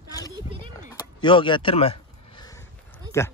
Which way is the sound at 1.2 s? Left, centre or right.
Centre.